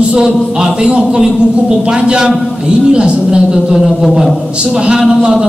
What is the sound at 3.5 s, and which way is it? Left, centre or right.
Speech, centre.